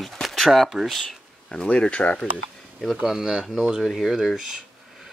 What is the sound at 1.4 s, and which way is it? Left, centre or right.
Speech, left.